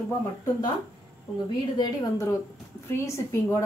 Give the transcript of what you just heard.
ரூபா மட்டும்தான். உங்கள் வீடு தேடி வந்துடும், ஃப்ரீ ஷிப்பிங்கோட.